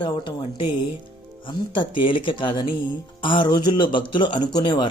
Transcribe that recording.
రావటం అంటే అంత తేలిక కాదని ఆ రోజుల్లో భక్తులు అనుకునేవారు.